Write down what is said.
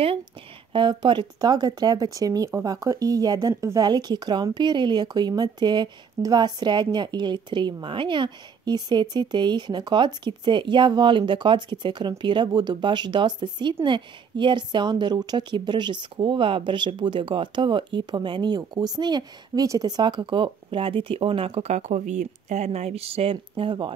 Pored toga treba će mi ovako i jedan veliki krompir ili ako imate dva srednja ili tri manja i secite ih na kockice. Ja volim da kockice krompira budu baš dosta sitne jer se onda ručak i brže skuva, brže bude gotovo i po meni je ukusnije. Vi ćete svakako uraditi onako kako vi najviše volite.